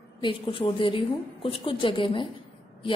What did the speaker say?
Page को छोड़ दे रही हूँ। कुछ कुछ जगह मैं।